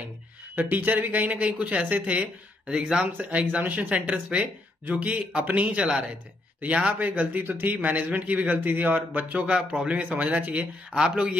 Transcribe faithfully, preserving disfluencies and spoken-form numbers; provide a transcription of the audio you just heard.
तो टीचर भी कहीं ना कहीं कुछ ऐसे थे exam examination centres पे जो कि अपनी ही चला रहे थे। तो यहाँ पे गलती तो थी, मैनेजमेंट की भी गलती थी और बच्चों का प्रॉब्लम ये समझना चाहिए। आप लोग।